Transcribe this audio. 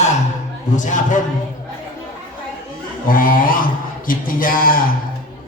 บูชาพ้น อ๋อ กิตติยา